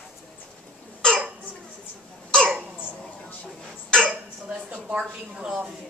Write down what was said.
So that's the barking cough.